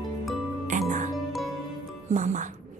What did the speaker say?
安娜，妈妈。